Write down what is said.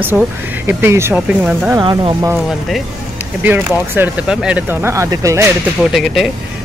So இப்படி shopping வந்தால் நானும் அம்மாவும் வந்து இப்படி ஒரு பாக்ஸ் எடுத்துப்பேன். எடுத்தோன்னா அதுக்குள்ளே எடுத்து போட்டுக்கிட்டு.